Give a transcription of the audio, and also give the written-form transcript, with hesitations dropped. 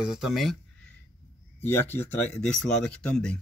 Também. E aqui atrás, desse lado aqui também.